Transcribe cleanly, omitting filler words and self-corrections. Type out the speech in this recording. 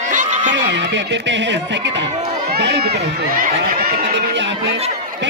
बढ़िया यहाँ पे अब देखते हैं संगीता बाड़ू की तरफ से और यहाँ पे।